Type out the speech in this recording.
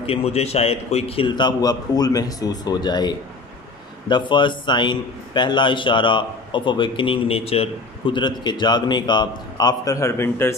कि मुझे शायद कोई खिलता हुआ फूल महसूस हो जाए। The first sign, पहला इशारा, of awakening nature, कुदरत के जागने का, after her winter.